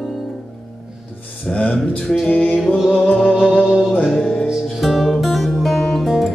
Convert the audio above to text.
The family tree will always grow.